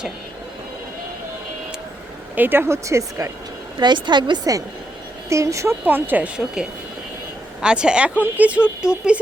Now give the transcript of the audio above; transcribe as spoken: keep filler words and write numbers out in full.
এটা হচ্ছে skirt, price থাকবে সেম তিনশো পঞ্চাশ। ওকে, আচ্ছা, এখন কিছু টু পিস।